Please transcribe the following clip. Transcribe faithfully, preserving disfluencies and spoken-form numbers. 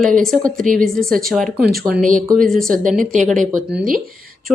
వేసి ఒక three whistles వచ్చే వరకు ఉంచుకోండి. ఎక్కువ విజిల్స్ వద్దండి, తేగడైపోతుంది.